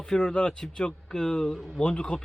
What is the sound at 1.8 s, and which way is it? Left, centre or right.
Speech, centre.